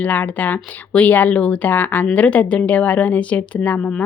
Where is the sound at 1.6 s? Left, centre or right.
Left.